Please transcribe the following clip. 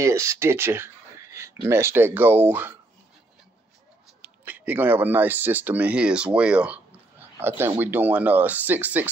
Stitchy. Match that gold. He gonna have a nice system in here as well. I think we're doing 6 6.